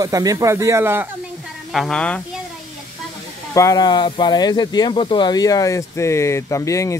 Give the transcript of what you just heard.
También para el día la... Ajá. Para ese tiempo todavía, también.